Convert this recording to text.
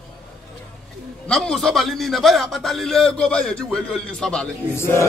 Na mmụ sọbalị niile ba ya akpatalila ego ba ya eji wee lie olili sọbalị.